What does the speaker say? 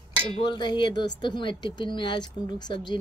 ये बोल रही है दोस्तों मैं टिफिन में आज कुंदरू की सब्जी।